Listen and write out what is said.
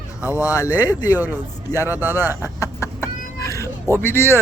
Havale ediyoruz Yaradan'a. O biliyor.